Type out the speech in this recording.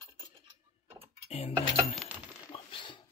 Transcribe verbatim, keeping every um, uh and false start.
And then, whoops.